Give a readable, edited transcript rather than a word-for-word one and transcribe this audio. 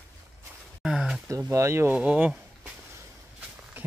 아, 또 봐요.